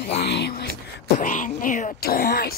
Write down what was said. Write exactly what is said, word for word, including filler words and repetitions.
Play with brand new toys.